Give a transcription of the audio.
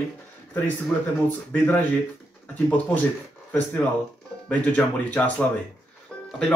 Který si budete moct vydražit a tím podpořit festival Banjo Jamboree v Čáslavi. A teď